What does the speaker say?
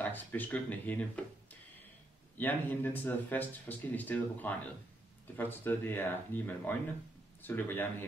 Slags beskyttende hinde. Hjernehinden den sidder fast forskellige steder på kraniet. Det første sted, det er lige mellem øjnene. Så løber hjernehinden.